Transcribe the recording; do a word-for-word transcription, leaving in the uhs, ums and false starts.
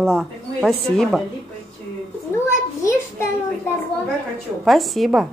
Спасибо. Ну, от їжте на здоров'я. Спасибо.